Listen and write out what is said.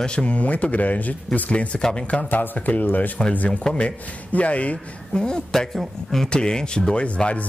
Lanche muito grande e os clientes ficavam encantados com aquele lanche quando eles iam comer. E aí, um cliente, dois, vários.